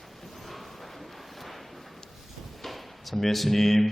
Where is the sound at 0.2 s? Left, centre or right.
Centre.